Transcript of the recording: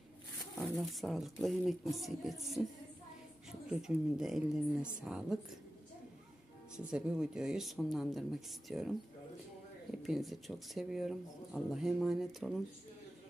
Allah sağlıklı yemek nasip etsin. Şükrücüğümün de ellerine sağlık. Size bu videoyu sonlandırmak istiyorum. Hepinizi çok seviyorum. Allah'a emanet olun.